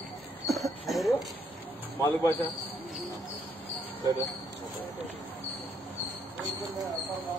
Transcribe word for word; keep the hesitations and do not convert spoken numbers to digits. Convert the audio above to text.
మాలిక్ భాష. సరే.